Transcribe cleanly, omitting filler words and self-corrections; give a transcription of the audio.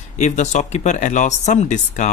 If the shopkeeper allows some discount.